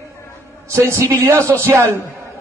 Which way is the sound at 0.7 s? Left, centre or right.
Right.